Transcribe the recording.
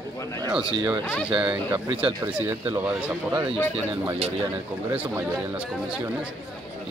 Bueno, si se encapricha el presidente lo va a desaforar. Ellos tienen mayoría en el Congreso, mayoría en las comisiones.